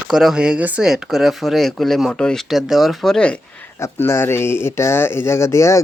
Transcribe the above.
করা হয়ে গেছে। অ্যাড করার পরে একুলে মোটর স্টার্ট দেওয়ার পরে আপনার এটা এই জায়গা দিয়ে।